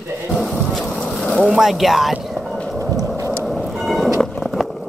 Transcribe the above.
Oh my god.